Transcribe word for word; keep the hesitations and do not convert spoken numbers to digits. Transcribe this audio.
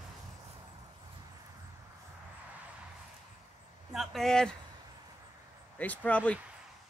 Not bad. They's probably